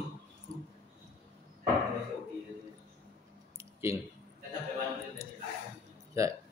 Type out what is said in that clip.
ถือว่าโชคดีเลย จริง แต่ถ้าไปวันอื่นจะสิหลายกว่านี้ ใช่